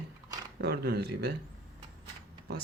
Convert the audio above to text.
Gördüğünüz gibi.